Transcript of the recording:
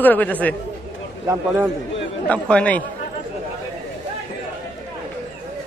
করে কইতেছে? দাম কয় নাই।